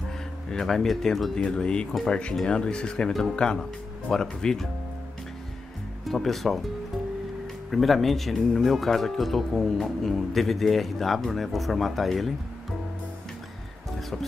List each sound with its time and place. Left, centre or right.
0.5 s speech: centre
1.4 s speech: centre
3.1 s speech: centre
3.3 s speech: centre
6.0 s speech: centre
7.7 s speech: centre